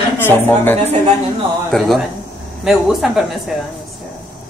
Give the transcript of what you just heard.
Son momentos. Me hace daño, no. Perdón. Me gustan, pero me hace daño. O sea.